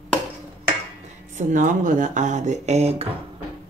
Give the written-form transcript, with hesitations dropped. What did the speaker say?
So now I'm gonna add the egg.